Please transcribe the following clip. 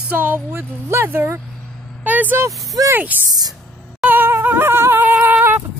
Solve with leather as a face. Ah!